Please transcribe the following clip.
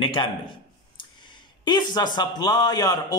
نكمل. If the supplier.